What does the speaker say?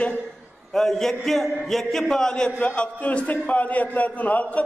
يەككە پائالىيەت ۋە ئاكتىۋىستىك پائالىيەتلەردىن ھالقىپ،